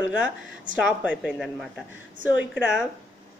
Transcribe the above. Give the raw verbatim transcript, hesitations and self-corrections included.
Stop అయిపోయింది అనమాట. So ఇక్కడ.